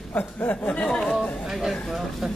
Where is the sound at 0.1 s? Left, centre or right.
Left.